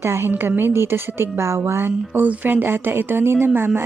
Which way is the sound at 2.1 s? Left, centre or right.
Right.